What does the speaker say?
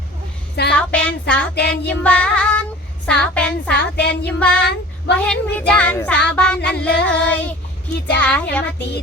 สาวแป้นสาวแตนยิ้มหวาน สาวแป้นสาวแตนยิ้มหวานบ่เห็นวิจารณ์สาวบ้านนั้นเลย พี่จ๋าอย่ามาตี